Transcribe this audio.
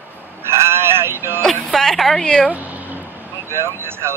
Hi, how you doing? Fine, how are you? I'm good. I'm just hella